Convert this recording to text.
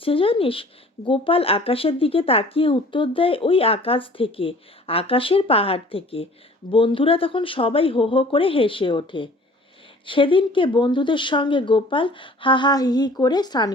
জানিস? গোপাল আকাশের দিকে তাকিয়ে উত্তর দেয়, ওই আকাশ থেকে, আকাশের পাহাড় থেকে। বন্ধুরা তখন সবাই হো হো করে হেসে ওঠে। সেদিনকে বন্ধুদের সঙ্গে গোপাল হা হা হি হি করে স্নান।